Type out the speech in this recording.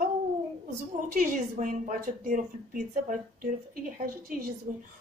وتيجي زوين. بغيتو ديروا في البيتزا، بغيتو ديروا في اي حاجة تيجي زوين.